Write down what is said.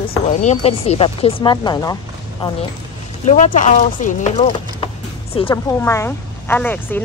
สวยๆนี่มันเป็นสีแบบคริสต์มาสหน่อยเนาะเอานี้ หรือว่าจะเอาสีนี้ลูก สีชมพูไหมอเล็กสี